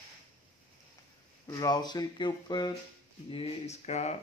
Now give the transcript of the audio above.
Rao silk के ऊपर ये इसका।